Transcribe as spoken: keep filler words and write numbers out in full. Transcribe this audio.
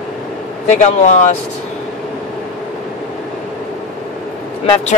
I think I'm lost. I'm gonna have to turn.